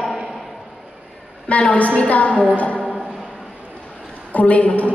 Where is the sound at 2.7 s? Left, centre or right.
Centre.